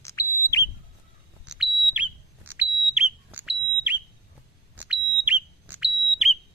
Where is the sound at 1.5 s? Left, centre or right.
Centre.